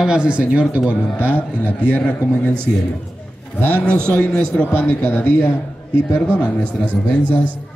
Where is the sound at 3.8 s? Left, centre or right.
Left.